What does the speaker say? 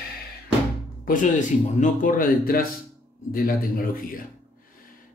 Por eso decimos, no corra detrás de la tecnología.